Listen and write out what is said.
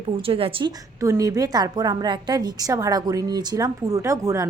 পৌঁছে গেছি। তো নেবে তারপর আমরা একটা রিক্সা ভাড়া করে নিয়েছিলাম পুরোটা ঘোরানো।